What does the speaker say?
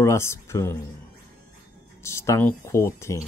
ラスプーン、チタンコーティン。